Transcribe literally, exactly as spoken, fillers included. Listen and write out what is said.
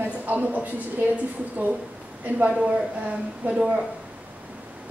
Met andere opties relatief goedkoop. En waardoor, um, waardoor.